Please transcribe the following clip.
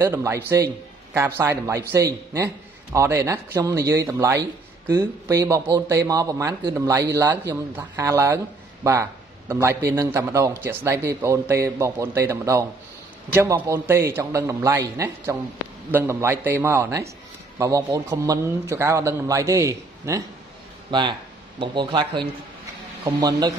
តម្លៃផ្សេង ការផ្សាយតម្លៃផ្សេងណា អត់ទេណា។ ខ្ញុំនិយាយតម្លៃ គឺពេលបងប្អូនទេមកប្រហែល គឺតម្លៃវាឡើង ខ្ញុំថាឡើង បាទ តម្លៃពេលនឹងតែម្ដង ជាក់ស្ដែងពេលបងប្អូនទេ បងប្អូនទេតែម្ដង។ អញ្ចឹងបងប្អូនទេចង់ដឹងតម្លៃណា ចង់ដឹងតម្លៃទេមកណា។ បើបងប្អូន comment ជួនកាលអត់ដឹងតម្លៃទេណា បាទ បងប្អូនខ្លះឃើញ comment ទៅ។